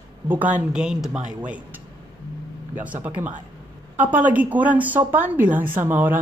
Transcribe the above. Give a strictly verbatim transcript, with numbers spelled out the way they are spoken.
Bukan gained my weight. Gak usah pakai my. Apalagi kurang sopan bilang sama orang.